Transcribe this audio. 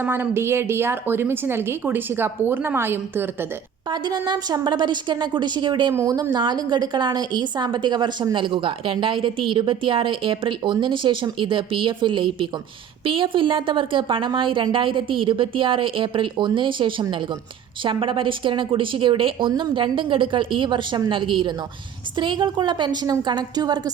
DA DR ഒരുമിച്ച് നൽകി കുടിശ്ശിക പൂർണ്ണമായും തീർത്തത്. 11-ാം ശമ്പള പരിഷ്കരണ കുടിശ്ശികയുടെ മൂന്നും നാലും ഗഡുക്കളാണ് ഈ സാമ്പത്തിക വർഷം നൽകുക. 2026 ഏപ്രിൽ 1-ന് ശേഷം ഇത് പിഎഫിൽ ലയിപ്പിക്കും. പിഎഫ് ഇല്ലാത്തവർക്ക് പണമായി 2026 ഏപ്രിൽ 1-ന് ശേഷം നൽകും. ശമ്പള പരിഷ്കരണ കുടിശ്ശികയുടെ ഒന്നും രണ്ടും ഗഡുക്കൾ ഈ വർഷം നൽകിയിരുന്നു. സ്ത്രീകൾക്കുള്ള പെൻഷനും connect to work.